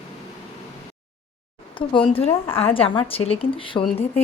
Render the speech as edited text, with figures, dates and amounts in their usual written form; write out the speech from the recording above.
তো বন্ধুরা, আজ আমার ছেলে কিন্তু সন্ধে।